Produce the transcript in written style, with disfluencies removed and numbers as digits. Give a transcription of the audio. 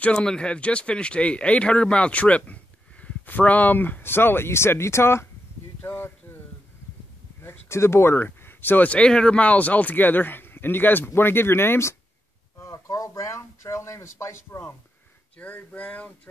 Gentlemen have just finished a 800-mile trip from Salt Lake, you said Utah? Utah to Mexico. To the border. So it's 800 miles altogether. And you guys want to give your names? Carl Brown, trail name is Spiced Rum. Jerry Brown,